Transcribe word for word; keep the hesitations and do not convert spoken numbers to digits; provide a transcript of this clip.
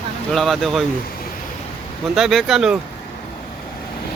থোড়া বাদে কইমু। মন্তাই বেগ কানো।